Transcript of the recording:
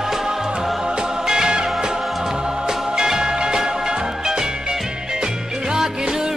Rocking.